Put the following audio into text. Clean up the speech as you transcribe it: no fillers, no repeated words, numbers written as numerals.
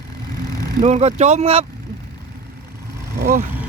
นู่นก็จมครับ โอ้